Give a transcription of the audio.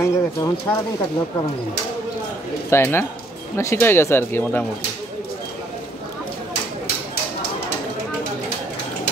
ভেঙে গেছে, এখন সারাদিন কাটলে একটা ভাঙে না। তাই না? না শিখাই গেছে আর কি মোটামুটি।